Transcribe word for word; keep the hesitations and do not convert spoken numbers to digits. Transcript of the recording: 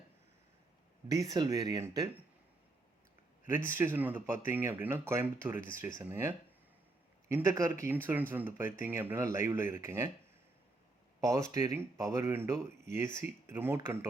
Diesel variant. Registration வந்து பார்த்தீங்க அப்படின்னா கோயம்புத்தூர் ரெஜிஸ்ட்ரேஷனுங்க. இந்த காருக்கு இன்சூரன்ஸ் வந்து பார்த்தீங்க அப்படின்னா லைவில் இருக்குங்க. Power steering, power window, A C, remote control.